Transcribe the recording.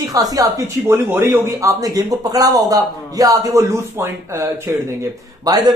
खासी आपकी अच्छी बॉलिंग हो रही होगी, आपने गेम को पकड़ा हुआ होगा, या आके वो लूज पॉइंट छेड़ देंगे। By the